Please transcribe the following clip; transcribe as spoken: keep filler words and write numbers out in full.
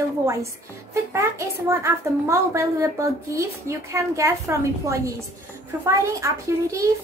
Voice. Feedback is one of the most valuable gifts you can get from employees, providing opportunity.